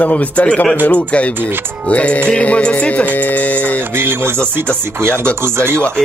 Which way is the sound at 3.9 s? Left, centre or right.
Right.